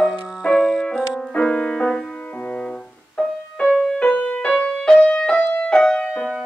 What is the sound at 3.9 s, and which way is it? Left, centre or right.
Music, centre.